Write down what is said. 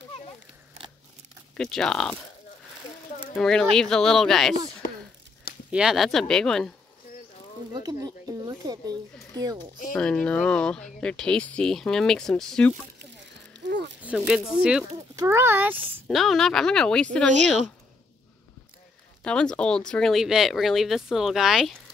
Good job. And we're going to leave the little guys. Yeah, that's a big one. Look at these gills. I know. They're tasty. I'm going to make some soup. Some good soup. For us. No, not. I'm not going to waste it on you. That one's old, so we're going to leave it. We're going to leave this little guy.